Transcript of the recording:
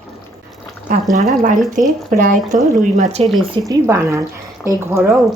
আপনারা বাড়িতে প্রায় তো রুই মাছের রেসিপি বানান। এই ঘরোয়া।